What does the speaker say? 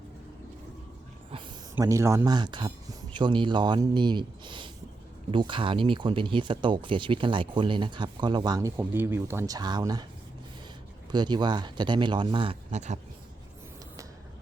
วันนี้ร้อนมากครับ ช่วงนี้ร้อนนี่ ดูข่าวนี่มีคนเป็น heat stroke เสียชีวิตกันหลายคนเลยนะครับ ก็ระวังนี่ผมรีวิวตอนเช้านะ เพื่อที่ว่าจะได้ไม่ร้อนมากนะครับ